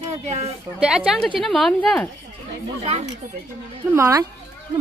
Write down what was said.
Ces ab tsaab koj tsis noj mov me ntxawg? Noj mov lawm.